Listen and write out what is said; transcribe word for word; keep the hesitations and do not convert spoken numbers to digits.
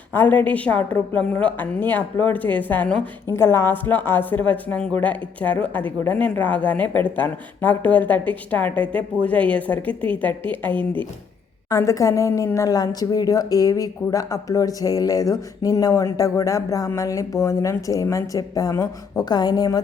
Already short రూపంలో అన్నీ upload చేశాను. ఇంకా లాస్ట్లో ఆశీర్వచనం కూడా ఇచ్చారు, అది కూడా నేను రాగానే పెడతాను. నాకు ట్వెల్వ్ థర్టీకి స్టార్ట్ అయితే పూజ అయ్యేసరికి త్రీ థర్టీ అయింది. అందుకనే నిన్న లంచ్ వీడియో ఏవి కూడా అప్లోడ్ చేయలేదు. నిన్న వంట కూడా బ్రాహ్మణుల్ని భోజనం చేయమని చెప్పాము. ఒక ఆయనేమో.